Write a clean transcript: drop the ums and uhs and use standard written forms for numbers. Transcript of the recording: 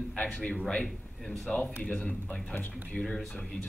Actually write himself. He doesn't like touch computers, so he just